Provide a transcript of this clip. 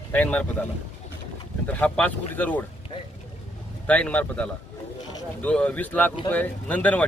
ताईंमार्फत आला. नंतर हा 5 कोटीचा रोड ताईंमार्फत आला. 20 लाख रुपये नंदनवाडी.